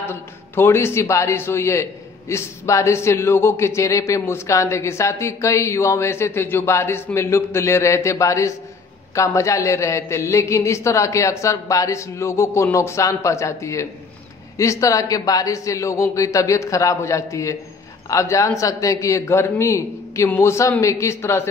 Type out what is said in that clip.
थोड़ी सी बारिश हुई है। इस बारिश से लोगों के चेहरे पे मुस्कान देखी। साथ ही कई युवा ऐसे थे जो बारिश में लुत्फ ले रहे थे, बारिश का मजा ले रहे थे। लेकिन इस तरह के अक्सर बारिश लोगों को नुकसान पहुंचाती है। इस तरह के बारिश से लोगों की तबीयत खराब हो जाती है। आप जान सकते हैं कि ये गर्मी के मौसम में किस तरह से।